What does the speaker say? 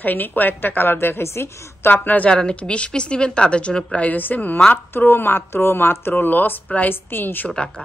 দেখাইনি, কয়েকটা কালার দেখাইছি। তো আপনারা যারা নাকি 20 পিস নেবেন তাদের জন্য প্রাইস আছে মাত্র মাত্র মাত্র লস প্রাইস 300 টাকা।